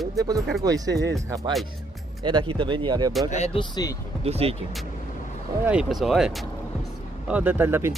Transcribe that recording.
Depois eu quero conhecer esse rapaz. É daqui também de Areia Branca? É do sítio. Do sítio. Olha aí, pessoal, olha. Olha o detalhe da pintura.